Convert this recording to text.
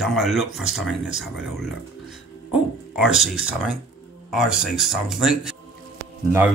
I'm going to look for something. Let's have a little look. Oh, I see something. I see something. No.